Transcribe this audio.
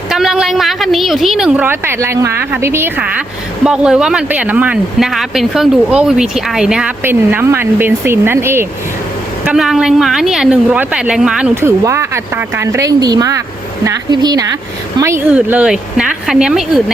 กำลังแรงม้าคันนี้อยู่ที่ 108 แรงม้าค่ะพี่ๆค่ะ บอกเลยว่ามันประหยัดน้ำมันนะคะ เป็นเครื่อง Duo VVTi นะคะ เป็นน้ำมันเบนซินนั่นเอง กำลังแรงม้าเนี่ย 108 แรงม้าหนูถือว่าอัตราการเร่งดีมากนะพี่ๆนะ ไม่อืดเลยนะ คันนี้ไม่อืด